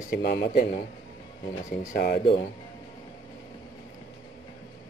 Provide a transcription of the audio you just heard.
Si Mama Ten, no? Yung asensado, oh.